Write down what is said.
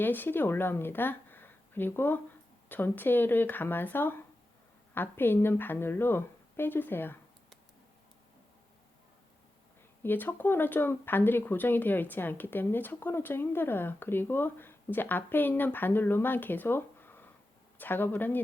실이 올라옵니다. 그리고 전체를 감아서 앞에 있는 바늘로 빼주세요. 이게 첫 코는 좀 바늘이 고정이 되어 있지 않기 때문에 첫 코는 좀 힘들어요. 그리고 이제 앞에 있는 바늘로만 계속 작업을 합니다.